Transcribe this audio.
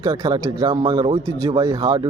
খেলাটি গ্রাম বাংলার ঐতিহ্যবাহী হাডুডু।